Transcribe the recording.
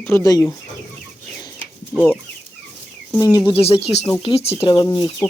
Продаю. Бо мені буде затісно в клітці, треба мені їх.